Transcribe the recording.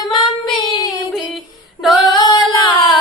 Mummy भी डोला।